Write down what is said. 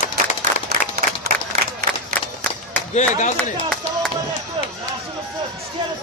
Gazini. Assalomu alaykum. Yaxshimisiz? Xush.